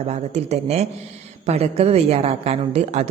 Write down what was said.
ഭാഗത്തിൽ തന്നെ പടക്കഥ തയ്യാറാക്കാനുണ്ട്. അത്.